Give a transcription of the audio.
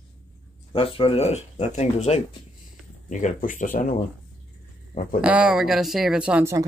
That's what it does. That thing goes out. You gotta push the center one. Oh, we gotta see if it's on some